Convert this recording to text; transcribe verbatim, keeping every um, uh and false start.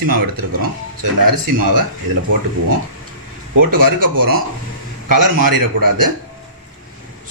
மாவு எடுத்துருக்குறோம். ஸோ இந்த அரிசி மாவை இதில் போட்டுக்குவோம். போட்டு வறுக்க போகிறோம். கலர் மாறிடக்கூடாது.